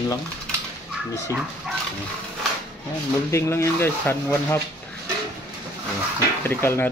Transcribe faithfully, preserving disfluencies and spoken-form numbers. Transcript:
Lang missing. Oh. Yan, molding lang yan guys, one half. Oh, electrical na.